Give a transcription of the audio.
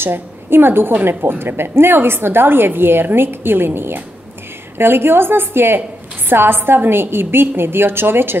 Ima duhovne potrebe, neovisno da li je vjernik ili nije. Religioznost je sastavni i bitni dio čovječe.